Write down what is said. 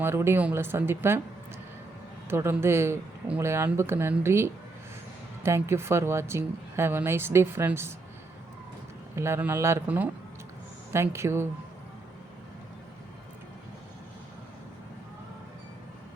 மறுபடியும் உங்களை சந்திப்பேன். தொடர்ந்து உங்களை அன்புக்கு நன்றி. Thank you for வாட்சிங். Have a nice day friends. எல்லோரும் நல்லா இருக்கணும். Thank you.